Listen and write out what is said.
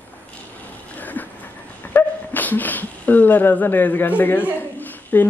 നല്ല രസമുണ്ട് guys കണ്ട്. പിന്നെ.